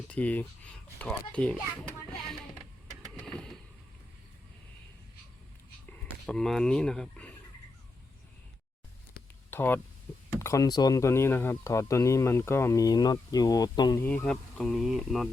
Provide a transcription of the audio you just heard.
ที่ ถอดที่ ประมาณนี้นะครับ ถอด คอนโซลตัวนี้นะครับ ถอดตัวนี้มันก็มีน็อตอยู่ตรงนี้ครับ ตรงนี้น็อต